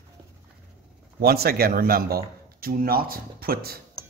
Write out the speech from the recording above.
Once again, remember, do not put